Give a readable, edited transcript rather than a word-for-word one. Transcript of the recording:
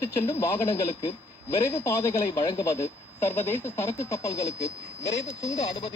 செல்லும் வாகனங்களுக்கு விரைவு பாதைகளை வழங்குவது, சர்வதேச சரக்கு கப்பல்களுக்கு விரைவு சுங்க அனுமதி.